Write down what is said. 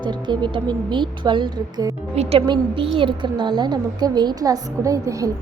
இருக்குது, vitamin B12 இருக்குது. Vitamin B இருக்கிறனால நமக்கு வெயிட் லாஸ் கூட இது ஹெல்ப்.